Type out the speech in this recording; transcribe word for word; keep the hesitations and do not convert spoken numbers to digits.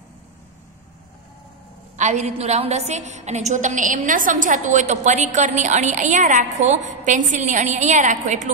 આવી રીતનું રાઉન્ડ હશે. અને જો તમને એમ ન સમજાતું હોય તો પરિકરની અણી અહીંયા રાખો, પેન્સિલની અણી અહીંયા રાખો, એટલું.